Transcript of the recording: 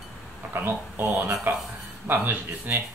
赤の中、まあ無地ですね。